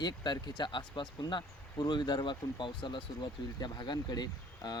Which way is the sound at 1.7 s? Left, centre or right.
Left.